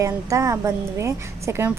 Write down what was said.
ಅಂತ ಬಂದ್ವಿ ಸೆಕೆಂಡ್.